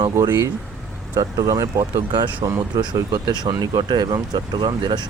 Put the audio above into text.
নগরীর চট্টগ্রামের পতেঙ্গা সমুদ্র সৈকতের সন্নিকটে এবং চট্টগ্রাম জেলার।